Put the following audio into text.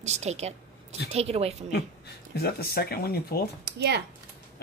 Just take it. Just take it away from me. Is that the second one you pulled? Yeah.